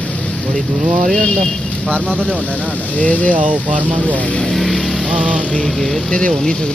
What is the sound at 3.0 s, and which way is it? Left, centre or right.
Speech, left.